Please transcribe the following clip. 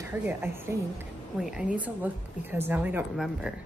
Target, I think. Wait, I need to look because now I don't remember.